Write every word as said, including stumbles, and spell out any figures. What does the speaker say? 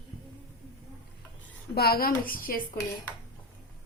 బాగా మిక్స్ చేసుకుని.